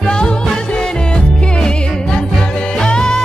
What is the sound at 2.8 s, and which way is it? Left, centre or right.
Music, centre.